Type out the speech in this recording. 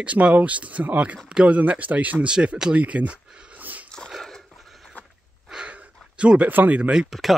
6 miles, I could go to the next station and see if it's leaking. It's all a bit funny to me because